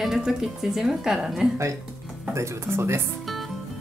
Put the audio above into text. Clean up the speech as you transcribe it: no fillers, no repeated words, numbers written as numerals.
るとき縮むからね。はい、大丈夫だそうです。